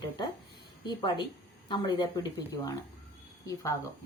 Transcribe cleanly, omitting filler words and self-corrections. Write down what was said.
ഇട്ടിട്ട് ഈ പടി നമ്മളിതേ പിടിപ്പിക്കുവാണ് ഈ ഭാഗം.